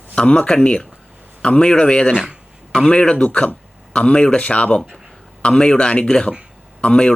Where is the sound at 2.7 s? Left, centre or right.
Centre.